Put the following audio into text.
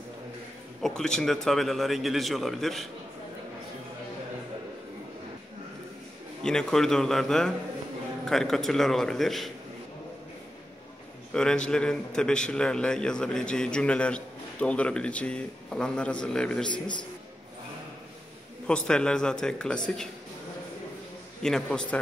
Okul içinde tabelalar İngilizce olabilir. Yine koridorlarda karikatürler olabilir. Öğrencilerin tebeşirlerle yazabileceği cümleler doldurabileceği alanlar hazırlayabilirsiniz. Posterler zaten klasik. Yine poster.